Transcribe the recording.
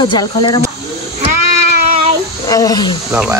झ्याल खोलेर। हाई। ल।